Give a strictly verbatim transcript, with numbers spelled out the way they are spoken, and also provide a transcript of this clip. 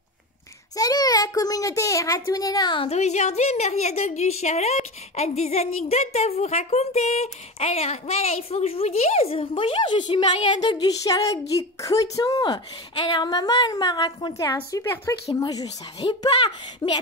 Salut la communauté Ratouneland. Aujourd'hui, Meriadoc du Sherlock a des anecdotes à vous raconter. Alors, voilà, il faut que je vous dise. Bonjour, je suis Meriadoc du Sherlock du Coton. Alors, maman, elle m'a raconté un super truc et moi, je savais pas. Mais